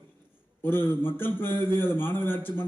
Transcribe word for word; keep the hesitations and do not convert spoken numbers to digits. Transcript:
ஒரு மக்கள் பிரதிநிதி, அது மாநகராட்சி.